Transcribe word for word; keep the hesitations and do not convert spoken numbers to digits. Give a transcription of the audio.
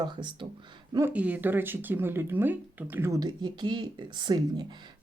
Захисту. Ну і, до речі, тими людьми, тут люди, які сильні.